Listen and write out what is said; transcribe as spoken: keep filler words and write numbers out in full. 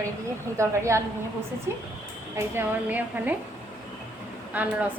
গিয়ে এই তরকারি আলু নিয়ে বসেছি। এই যে আমার মেয়ে ওখানে আনারস।